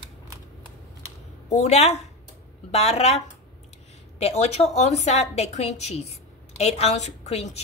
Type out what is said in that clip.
Una barra de 8 onzas de cream cheese, 8 ounce cream cheese.